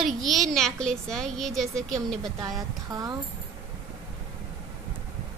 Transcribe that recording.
ये नेकलेस है, ये जैसे कि हमने बताया था।